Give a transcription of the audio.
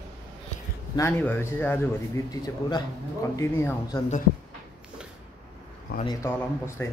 नानी भएपछि चाहिँ आजभोलि ब्युटी चाहिँ पुरा कन्टिन्यू आउँछ नि त, अनि तल पनि बस्दैन।